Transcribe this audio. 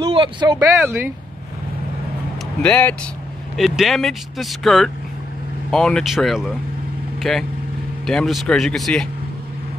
Blew up so badly that it damaged the skirt on the trailer. Okay, damaged the skirt. You can see.